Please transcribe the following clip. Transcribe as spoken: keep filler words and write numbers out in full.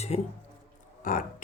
আট।